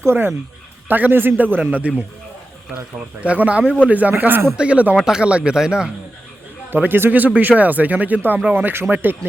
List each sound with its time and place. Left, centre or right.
0.0 s speech: right
3.2 s speech: centre
4.5 s speech: centre
6.7 s speech: right